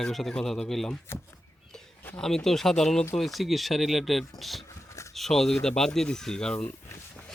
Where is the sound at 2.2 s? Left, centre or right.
Centre.